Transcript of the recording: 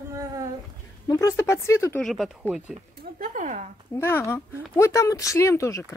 Ну, просто по цвету тоже подходит. Ну да. Да. Ой, там вот шлем тоже красивый.